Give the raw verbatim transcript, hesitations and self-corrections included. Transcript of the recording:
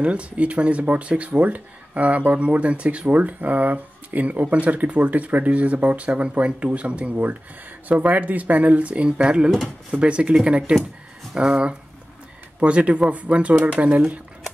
Each one is about six volt, uh, about more than six volt. Uh, in open circuit voltage produces about seven point two something volt. So wired these panels in parallel. So basically connected uh, positive of one solar panel.